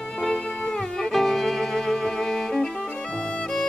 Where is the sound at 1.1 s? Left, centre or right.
Centre.